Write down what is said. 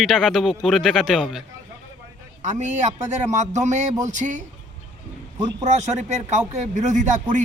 টাকা দেবো, করে দেখাতে হবে। আমি আপনাদের মাধ্যমে বলছি, ফুরফুরা শরীফের কাউকে বিরোধিতা করি।